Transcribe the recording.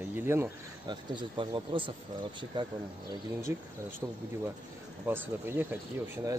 Елену. Хотим задать пару вопросов. Вообще, как вам Геленджик, что побудило вас сюда приехать и вообще нравится?